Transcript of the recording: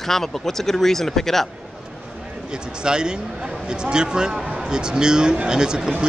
Comic book. What's a good reason to pick it up? It's exciting, it's different, it's new, and it's a complete